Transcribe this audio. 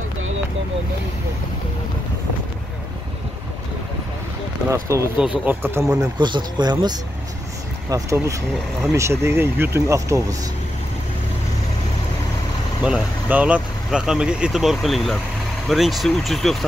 Davlat tomonidan. Mana avtobusni hozir orqa tomonini ham ko'rsatib qo'yamiz. Avtobus hamishadagi Yutong avtobus. Mana davlat raqamiga e'tibor qilinglar. Birinchisi 390.